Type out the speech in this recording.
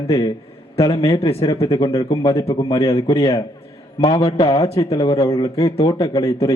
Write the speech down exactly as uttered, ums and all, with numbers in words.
தலைமையேற்று சிறப்பித்துக் கொண்டிருக்கும் மதிப்புக்கும் மரியாதைக்குரிய மாவட்ட ஆட்சித்தலைவர் அவர்களுக்கு தோட்டக்கலைத்துறை.